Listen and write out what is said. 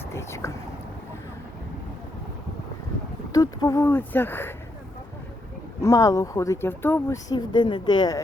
Містечко. Тут по вулицях мало ходить автобусів, де-не-де.